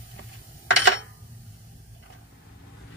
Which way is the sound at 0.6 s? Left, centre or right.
Left.